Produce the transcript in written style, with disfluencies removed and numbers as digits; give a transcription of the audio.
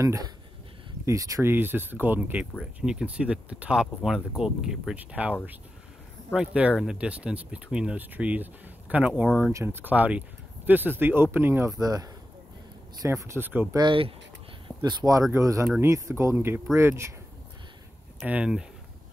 And these trees is the Golden Gate Bridge. And you can see that the top of one of the Golden Gate Bridge towers right there in the distance between those trees. It's kind of orange and it's cloudy. This is the opening of the San Francisco Bay. This water goes underneath the Golden Gate Bridge and